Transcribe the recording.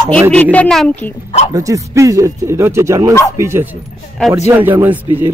এই ব্রিডটার নাম কি? এটা হচ্ছে স্পিচ, এটা হচ্ছে জার্মান স্পিচ আছে, original German speech.